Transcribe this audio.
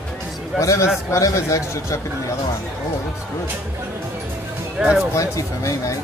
Whatever's extra, chuck it in the other one. Oh, it looks good. That's plenty for me, mate.